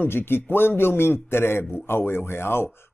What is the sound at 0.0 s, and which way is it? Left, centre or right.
Speech, left.